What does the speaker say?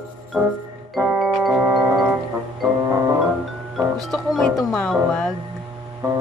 Gusto ko may tumawag.